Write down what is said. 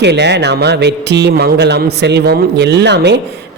நாம் வெற்றி, மங்களம், செல்வம் எல்லாமே.